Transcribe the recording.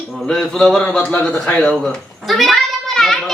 लय तुला वरण भात लागत खायला उगा. तुम्ही राहू द्या मला.